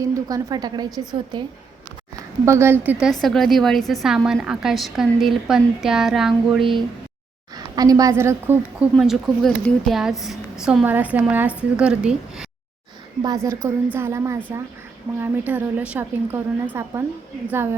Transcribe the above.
तीन दुकान फटाकड्याचेच होते. बघल तिथं सगळं दिवाळीचं सामान, आकाशकंदील, पणत्या, रांगोळी. आणि बाजारात खूप खूप म्हणजे खूप गर्दी होती आज. सोमवार असल्यामुळे असतेच गर्दी. बाजार करून झाला माझा. मग आम्ही ठरवलं शॉपिंग करूनच आपण जाऊया.